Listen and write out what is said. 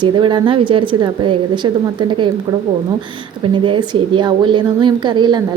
ചെയ്ത് വിടാമെന്നാണ് വിചാരിച്ചത്. അപ്പോൾ ഏകദേശം ഇത് മൊത്തം എന്റെ കയ്യിൽ കൂടെ പോന്നു. പിന്നെ ഇത് ശരിയാവുമല്ലേന്നൊന്നും നമുക്കറിയില്ല. എന്നാലും.